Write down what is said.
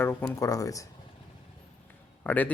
রোপণ করা হয়েছে। আর এদিকে।